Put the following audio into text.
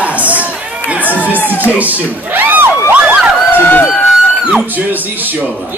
And sophistication to the New Jersey shoreline.